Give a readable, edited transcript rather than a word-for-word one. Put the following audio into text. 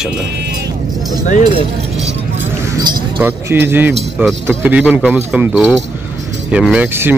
बाकी जी तकरीबन कम से कम दो या मैक्सिमम।